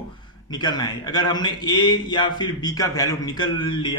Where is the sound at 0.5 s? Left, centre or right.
Centre.